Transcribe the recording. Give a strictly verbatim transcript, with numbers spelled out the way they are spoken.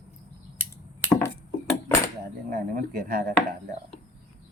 สะอาดเรียงล่างนี่มันเกิดหากอากาศแล้ว